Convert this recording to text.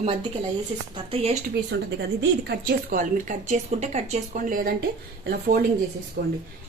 మధ్యకి ఇలా వేసేసిన తర్వాత ఏస్ట్ పీస్ ఉంటుంది కదా, ఇది కట్ చేసుకోవాలి. మీరు కట్ చేసుకుంటే కట్ చేసుకోండి, లేదంటే ఇలా ఫోల్డింగ్ చేసేసుకోండి.